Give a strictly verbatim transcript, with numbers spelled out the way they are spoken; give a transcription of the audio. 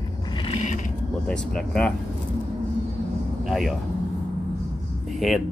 Vou botar isso pra cá. Aí, ó.